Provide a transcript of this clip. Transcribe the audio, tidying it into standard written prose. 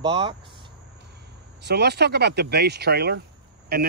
Box. So let's talk about the base trailer and